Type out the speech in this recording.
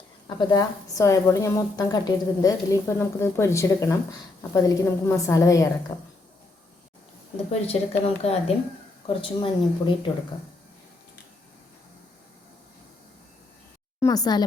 അപ്പോൾ ഇതാ സോയാബോൾ ഞാൻ മൊത്തം കട്ട് ചെയ്തിട്ടുണ്ട്. ഇതിലിപ്പോൾ നമുക്കിത് പൊരിച്ചെടുക്കണം. അപ്പോൾ അതിലേക്ക് നമുക്ക് മസാല തയ്യാറാക്കാം. ഇത് പൊരിച്ചെടുക്കാൻ നമുക്ക് ആദ്യം കുറച്ച് മഞ്ഞൾപ്പൊടി ഇട്ട് കൊടുക്കാം. മസാല.